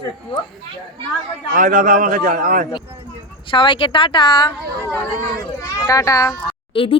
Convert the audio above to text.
আয় দাদা, আমার কাছে আয়, আয়। সবাইকে টাটা টাটা। এদিকে।